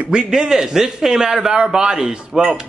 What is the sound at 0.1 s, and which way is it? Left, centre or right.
A man's voice, centre.